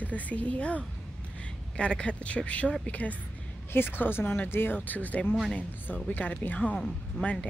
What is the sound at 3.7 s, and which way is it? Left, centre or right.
A woman's voice, left.